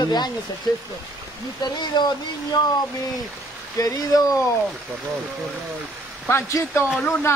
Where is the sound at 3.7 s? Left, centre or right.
Left.